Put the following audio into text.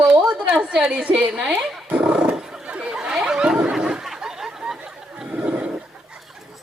બહુ ઉધરસ ચડી છે નહીં? છે નહીં?